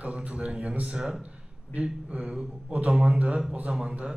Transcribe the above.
Kalıntıların yanı sıra bir o zaman da.